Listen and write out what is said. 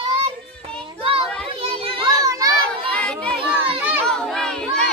Go! Go! Go!